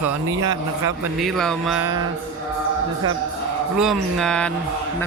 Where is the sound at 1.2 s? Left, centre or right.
Centre.